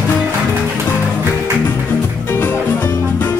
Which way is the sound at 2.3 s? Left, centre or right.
Left.